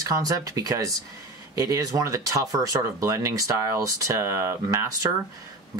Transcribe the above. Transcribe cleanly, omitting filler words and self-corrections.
Concept because it is one of the tougher sort of blending styles to master.